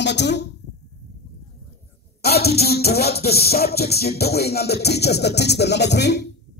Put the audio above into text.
Number two, attitude towards the subjects you're doing and the teachers that teach them. Number three.